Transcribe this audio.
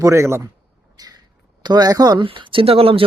পড়ে গেলাম। তো এখন চিন্তা করলাম যে।